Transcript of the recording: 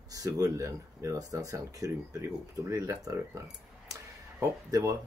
Svullen medan den sen krymper ihop. Då blir det lättare att öppna. Ja, det var